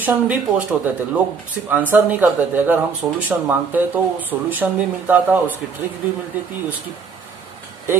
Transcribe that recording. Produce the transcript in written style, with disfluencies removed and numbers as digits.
भी पोस्ट होते थे, लोग सिर्फ आंसर नहीं करते थे। अगर हम सॉल्यूशन मांगते हैं तो सॉल्यूशन भी मिलता था, उसकी ट्रिक भी मिलती थी, उसकी। एक।